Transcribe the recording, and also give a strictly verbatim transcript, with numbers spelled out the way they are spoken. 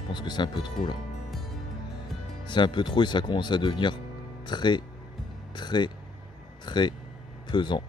Je pense que c'est un peu trop là. C'est un peu trop et ça commence à devenir très, très, très pesant.